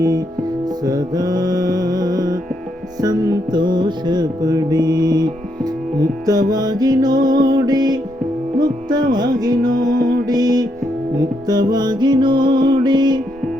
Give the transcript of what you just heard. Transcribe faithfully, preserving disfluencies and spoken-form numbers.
ಸದಾ ಸಂತೋಷ ಪಡಿ. ಮುಕ್ತವಾಗಿ ನೋಡಿ, ಮುಕ್ತವಾಗಿ ನೋಡಿ, ಮುಕ್ತವಾಗಿ ನೋಡಿ.